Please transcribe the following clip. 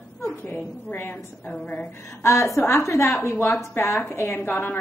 Okay, rant over. So after that, we walked back and got on our